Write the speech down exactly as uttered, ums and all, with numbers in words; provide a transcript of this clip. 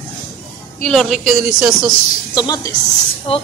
Y los ricos y deliciosos tomates.